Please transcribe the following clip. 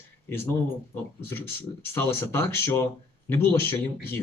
І знову сталося так, що не було що їм їсти.